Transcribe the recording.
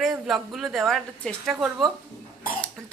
ব্লগগুলো দেওয়ার চেষ্টা করব।